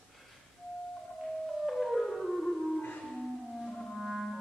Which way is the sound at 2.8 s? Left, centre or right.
Left.